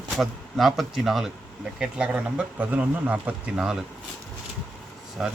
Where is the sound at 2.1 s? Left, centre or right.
Centre.